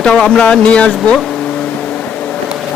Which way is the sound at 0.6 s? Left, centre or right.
Left.